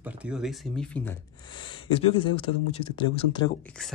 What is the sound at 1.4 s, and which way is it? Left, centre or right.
Speech, centre.